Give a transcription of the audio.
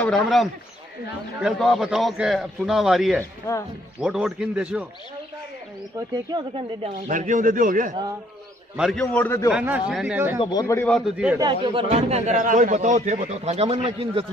राम राम। पहले तो आप बताओ कि अब चुनाव आ रही है, हाँ। वोट किन देशो? कोई थे क्यों तो दे दिया। मर क्यों दे दियो? हाँ। मर क्यों वोट दे दियो? नहीं, तो बहुत बड़ी बात होती है। कोई बताओ, थे बताओ थांका मन में किन।